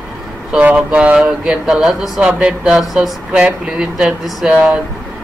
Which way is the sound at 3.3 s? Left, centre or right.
Centre.